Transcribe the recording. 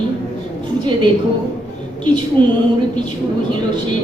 খুঁজে দেখো কিছু মোর পিছু রহিল সে।